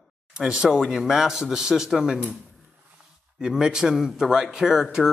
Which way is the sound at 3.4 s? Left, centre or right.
Centre.